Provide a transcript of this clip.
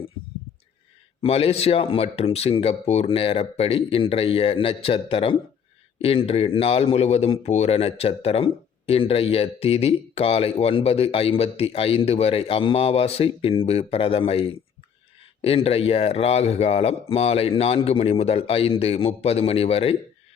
Malaysia மற்றும் Singapore நேரப்படி இன்றைய நட்சத்திரம். இன்று நாள் முழுவதும் பூர நட்சத்திரம். இன்றைய திதி காலை 9:55 வரை அமாவாசை, பின்பு பிரதமை. இன்றைய ராகு காலம் மாலை 4 மணி முதல் 5:30 மணி வரை.